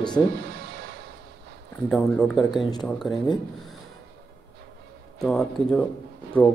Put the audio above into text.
इसे डाउनलोड करके इंस्टॉल करेंगे तो आपकी जो।